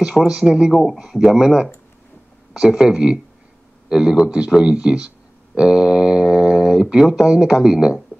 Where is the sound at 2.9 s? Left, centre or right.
Centre.